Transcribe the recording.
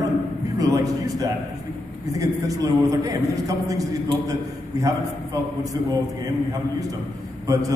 We really like to use that because we think it fits really well with our game. And there's a couple things that he's built that we haven't felt would fit well with the game, and we haven't used them. But